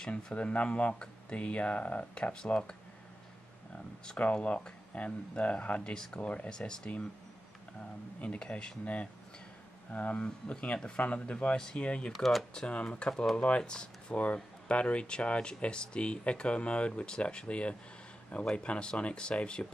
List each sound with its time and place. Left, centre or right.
0.1 s speech: left
2.3 s speech: left
4.2 s speech: left
6.5 s speech: left
8.4 s speech: left
11.5 s speech: centre
11.8 s speech: left
12.1 s speech: centre
12.5 s speech: left
14.2 s speech: left